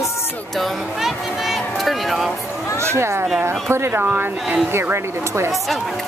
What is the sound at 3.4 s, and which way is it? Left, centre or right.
Speech, right.